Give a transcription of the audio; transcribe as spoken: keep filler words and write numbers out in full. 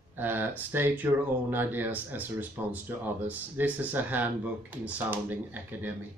Uh, state your own ideas as a response to others. This is a handbook in sounding academic.